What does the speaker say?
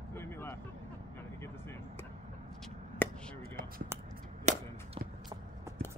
Made me laugh. Gotta get this in. There we go. It's in.